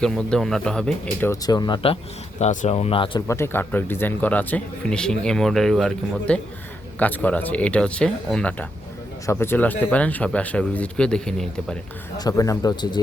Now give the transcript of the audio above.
এর মধ্যে ওড়নাটা হবে, এটা হচ্ছে ওড়নাটা। তাছাড়া ওড়না আঁচল পাটে কাটওয়ার্ক ডিজাইন করা আছে, ফিনিশিং এমব্রয়ডারি ওয়ার্কের মধ্যে কাজ করা আছে। এটা হচ্ছে ওড়নাটা। শপে চলে আসতে পারেন, শপে আসা ভিজিট করে দেখে নিয়ে নিতে পারেন। শপের নামটা হচ্ছে যে।